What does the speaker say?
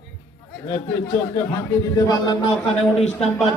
রেফারির চোখকে ফাঁকি দিতে পারলেন না ওখানে 19 নাম্বার।